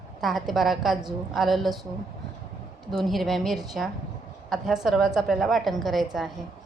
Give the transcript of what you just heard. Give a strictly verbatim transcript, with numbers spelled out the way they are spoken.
दहा ते बारा काजू, आलं लसूण, दोन हिरव्या मिरच्या. आता ह्या सर्वाचं आपल्याला वाटण करायचं आहे.